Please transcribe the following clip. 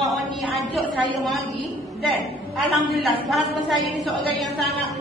Oni ajak saya mari dan alhamdulillah sebab husband saya ni seorang yang sangat.